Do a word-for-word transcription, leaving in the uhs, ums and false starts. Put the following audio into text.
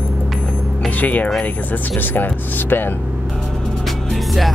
Make sure you get ready because it's just gonna spin.